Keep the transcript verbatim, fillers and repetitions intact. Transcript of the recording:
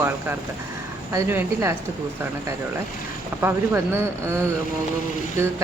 ആൾക്കാർക്ക്. അതിനുവേണ്ടി ലാസ്റ്റ് ദിവസമാണ് കരോള്. അപ്പോൾ അവർ വന്ന് ഇത്.